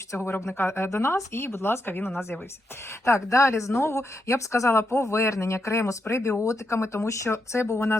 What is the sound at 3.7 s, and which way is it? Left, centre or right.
Speech, left.